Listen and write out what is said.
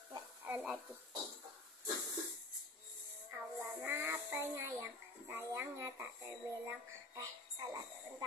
Nggak tahu lagi. Allah Maha Penyayang, sayangnya tak terbilang. Salah, bentar.